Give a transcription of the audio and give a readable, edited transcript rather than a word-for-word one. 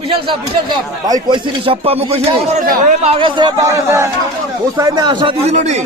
ভাই, কইছিনি সাপ পামু, কইছিনি? হোসাইনে আশা দিছিল নি?